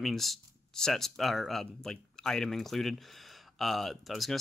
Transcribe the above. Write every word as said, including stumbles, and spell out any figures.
Means sets or um, like item included. Uh, I was gonna